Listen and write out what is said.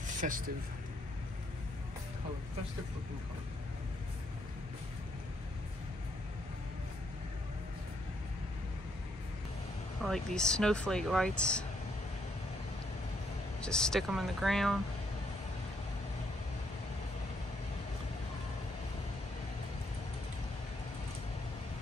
Festive color, festive looking color. I like these snowflake lights. Just stick them in the ground.